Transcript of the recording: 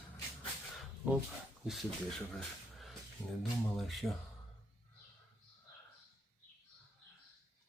Оп, і сюди, щоб ви не думали, що.